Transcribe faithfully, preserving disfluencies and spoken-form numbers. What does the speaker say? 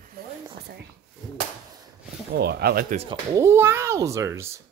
Oh, sorry. Oh, I like this color. Wowzers!